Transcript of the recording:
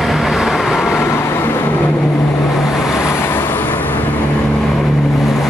(no speech)